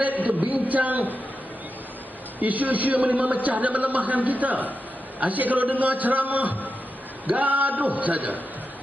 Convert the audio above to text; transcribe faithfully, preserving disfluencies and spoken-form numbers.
Untuk bincang isu-isu yang boleh memecah dan melemahkan kita. Asyik kalau dengar ceramah, gaduh saja.